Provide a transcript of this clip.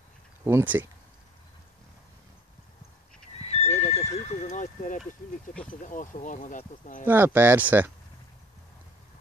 Unci. Érdekes, hogy itt ez a nagy terep, és mindig csak azt az alsó harmadát használják. Na persze.